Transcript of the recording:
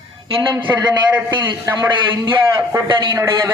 இன்னும் சிறிது நேரத்தில் நம்முடைய இந்தியா கூட்டணியினுடைய.